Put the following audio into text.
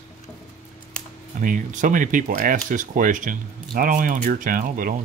I mean, so many people ask this question, not only on your channel, but on